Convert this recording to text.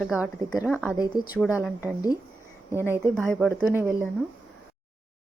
ఘాట్ దగ్గర అదైతే చూడాలంటండి. నేనైతే భయపడుతూనే వెళ్ళాను.